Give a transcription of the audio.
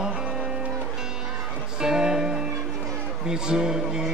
水に。